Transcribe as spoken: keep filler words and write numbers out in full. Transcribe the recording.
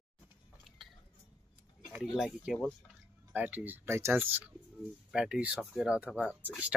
गाडीको लागि cable, battery by chance battery सकिएर अथवा।